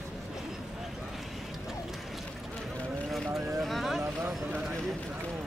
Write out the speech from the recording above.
En arrière et en avant, ça veut dire beaucoup de choses.